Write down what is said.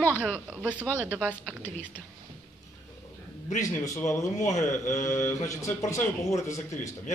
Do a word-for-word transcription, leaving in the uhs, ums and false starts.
Вимоги висували до вас активісти? Різні висували вимоги. Е, значить, це, про це ви поговорите з активістом. Я